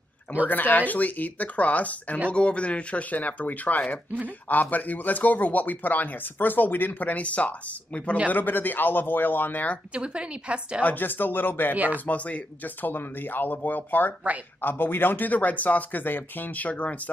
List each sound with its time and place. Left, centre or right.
0.5 s speech: left
9.9 s a woman's voice: centre
10.8 s speech: left
11.7 s speech: right
12.1 s speech: left